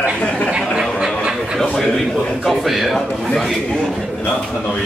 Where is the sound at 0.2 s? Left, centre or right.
Left.